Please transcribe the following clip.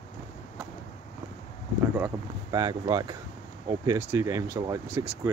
I got like a bag of like old PS2 games for like £6.